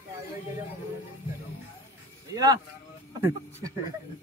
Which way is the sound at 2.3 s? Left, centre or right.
Centre.